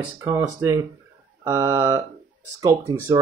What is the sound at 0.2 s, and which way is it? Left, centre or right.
Speech, centre.